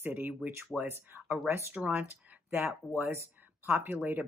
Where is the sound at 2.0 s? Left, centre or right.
Right.